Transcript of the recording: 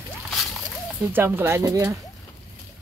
ខ្ញុំចាំកន្លែងនេះវា។